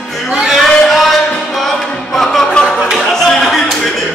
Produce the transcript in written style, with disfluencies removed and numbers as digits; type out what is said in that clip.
AI 斑马，是你。